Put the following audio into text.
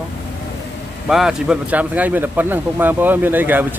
បាទជីវិតប្រចាំថ្ងៃមានតែប៉ុណ្្នឹងពុកម៉ែបងប្អូនមានអីក្រៅពី។